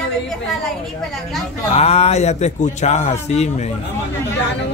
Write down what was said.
Ah, ya te escuchás así, me.